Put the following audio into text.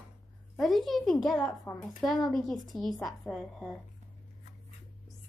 Where did you even get that from? I swear Mommy used to use that for her.